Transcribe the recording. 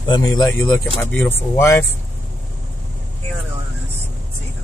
Let me let you look at my beautiful wife.